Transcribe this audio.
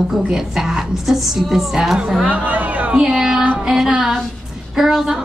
Go get fat and just stupid stuff. And yeah, and girls, I don't.